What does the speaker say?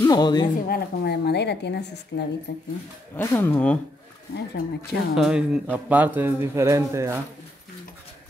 No, es igual como de madera, tiene sus clavitos aquí. Eso no. Es remachado. Eso es aparte, es diferente, ¿ya?